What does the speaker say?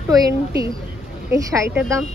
20। এই শাড়িটার দাম।